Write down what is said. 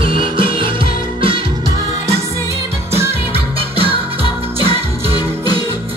Terbayang-bayang si pencuri hatiku. Jadi.